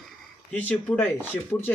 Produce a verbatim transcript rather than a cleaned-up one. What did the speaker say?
ही शेपूट आहे. शेपूटच्या.